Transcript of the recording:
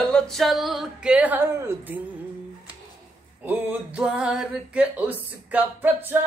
चलो चल के हर दिन उद्वार के उसका प्रचार।